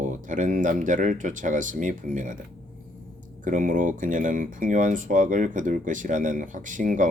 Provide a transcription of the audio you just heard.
다른 남자를 쫓아갔음이 분명하다. 그러므로 그녀는 풍요한 수확을 거둘 것이라는 확신.